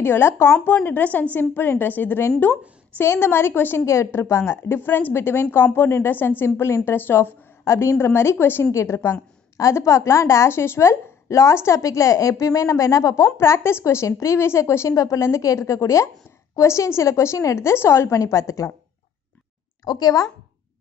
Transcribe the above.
வீடியோவில் compound interest and simple interest இது ரெண்டும் சேர்ந்த மாதிரி கொஷின் கேட்டிருப்பாங்க. Difference between compound interest and simple interest of அப்படின்ற மாதிரி கொஷின் கேட்டிருப்பாங்க. அது பார்க்கலாம். And as usual last டாப்பிக்கில் எப்பயுமே நம்ம என்ன பார்ப்போம், practice question, previous question பேப்பர்லேருந்து கேட்டிருக்கக்கூடிய question சில கொஷின் எடுத்து சால்வ் பண்ணி பார்த்துக்கலாம். ஓகேவா?